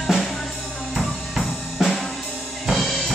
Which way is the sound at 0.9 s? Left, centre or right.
Centre.